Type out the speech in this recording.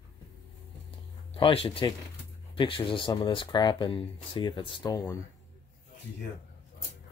Probably should take pictures of some of this crap and see if it's stolen. Yeah.